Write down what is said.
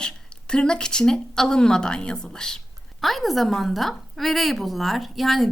Tırnak içine alınmadan yazılır. Aynı zamanda variable'lar yani